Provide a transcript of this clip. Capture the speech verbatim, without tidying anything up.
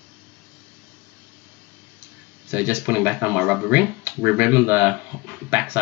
So just putting back on my rubber ring. Remember the back side.